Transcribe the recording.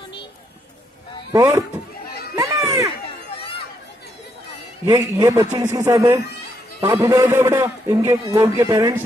Fourth. ये बच्चे किसके साथ है? आप उधर हो जाओ बेटा, इनके वो उनके पेरेंट्स।